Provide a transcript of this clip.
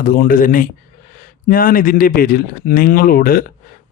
അതുകൊണ്ട് തന്നെ ഞാൻ ഇതിന്റെ പേരിൽ നിങ്ങളോട്